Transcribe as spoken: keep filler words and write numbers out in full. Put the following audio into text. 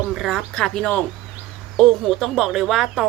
มรับค่ะพี่น้อง โอ้โห ต้องบอกเลยว่าต